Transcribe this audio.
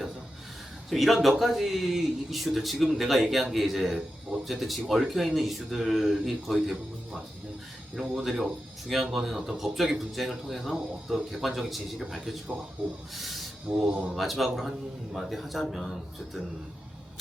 지금 이런 몇 가지 이슈들, 지금 내가 얘기한 게 이제 어쨌든 지금 얽혀 있는 이슈들이 거의 대부분인 것 같은데, 이런 부분들이 중요한 거는 어떤 법적인 분쟁을 통해서 어떤 객관적인 진실이 밝혀질 것 같고, 뭐 마지막으로 한마디 하자면 어쨌든.